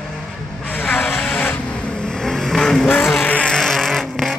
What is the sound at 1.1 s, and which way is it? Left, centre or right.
Vehicle, centre.